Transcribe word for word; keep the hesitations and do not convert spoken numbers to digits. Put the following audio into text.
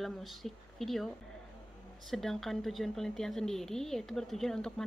Musik video. Sedangkan tujuan penelitian sendiri yaitu bertujuan untuk